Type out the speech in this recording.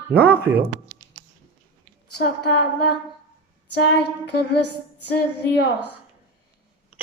Ne yapıyor? Çatalla çay karıştırıyor.